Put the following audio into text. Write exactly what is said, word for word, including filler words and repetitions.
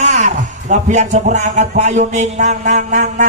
Lebihan sempurna angkat Bayu ning nang nang nang nang.